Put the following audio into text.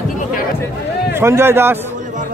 Sanjay Das.